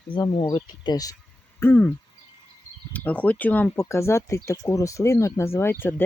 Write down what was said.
Замовити теж. Хочу вам показати таку рослину, як називається.